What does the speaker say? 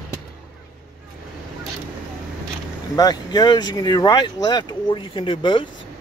And back it goes. You can do right, left, or you can do both.